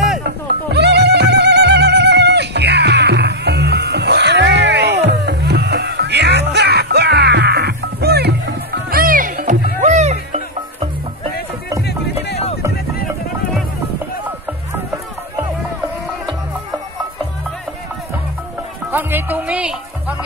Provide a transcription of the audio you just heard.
Kon ngitungi.